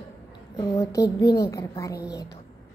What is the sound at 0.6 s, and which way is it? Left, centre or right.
A woman's voice, centre.